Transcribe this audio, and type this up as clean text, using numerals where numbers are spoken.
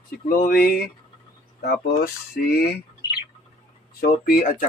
Si Chloe, tapos si Sophie at